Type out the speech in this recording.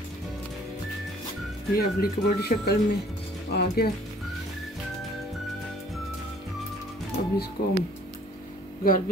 ये अब लिक्विड शक्ल में आ गया। अब इसको हम घर।